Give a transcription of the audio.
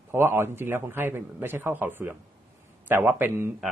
เพราะว่าอ๋อจริงๆแล้วคนไข้ไม่ใช่ข้อเข่าเสื่อม แต่ว่าเป็น